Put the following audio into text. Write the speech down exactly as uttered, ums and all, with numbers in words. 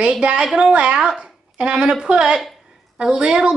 Straight diagonal out, and I'm gonna put a little